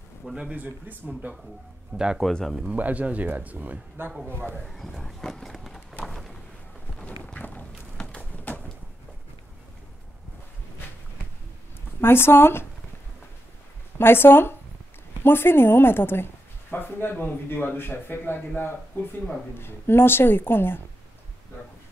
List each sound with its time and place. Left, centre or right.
0.2 s speech: centre
0.5 s speech: right
4.3 s speech: right
4.6 s a sound: centre
7.3 s a sound: left
12.0 s speech: left
13.9 s speech: left
19.6 s speech: left